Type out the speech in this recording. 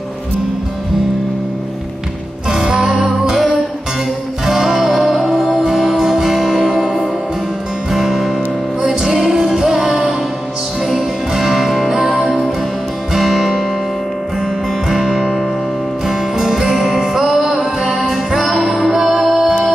If I were to fall, would you catch me now? Before I crumble.